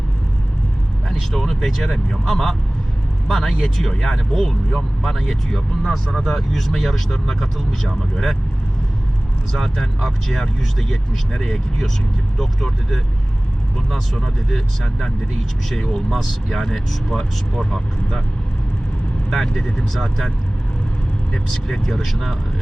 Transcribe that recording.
Ben işte onu beceremiyorum ama bana yetiyor. Yani boğulmuyorum, bana yetiyor. Bundan sonra da yüzme yarışlarına katılmayacağıma göre zaten akciğer %70, nereye gidiyorsun ki? Doktor dedi bundan sonra dedi senden dedi hiçbir şey olmaz. Yani spor hakkında. Ben de dedim zaten ne bisiklet yarışına.